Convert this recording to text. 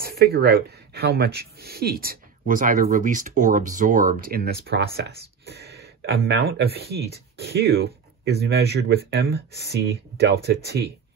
Let's figure out how much heat was either released or absorbed in this process. Amount of heat, Q, is measured with mc delta T.